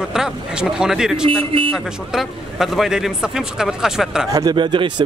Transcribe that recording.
التراب حيت مطحونه direct تلقى فيها شوية التراب. هاد البيضة اللي مصفيه ما تلقاش فيها التراب. بحال دابا هادي.